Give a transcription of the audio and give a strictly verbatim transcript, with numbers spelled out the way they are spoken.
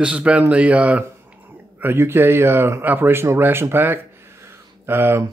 This has been the uh, U K uh, Operational Ration Pack. Um,